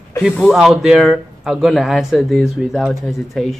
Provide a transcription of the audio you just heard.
People out there are gonna answer this without hesitation.